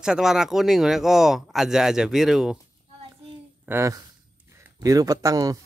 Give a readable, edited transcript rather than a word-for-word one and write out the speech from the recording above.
Cat warna kuning ngene kok, aja biru. Apa sih? Ah. Biru peteng.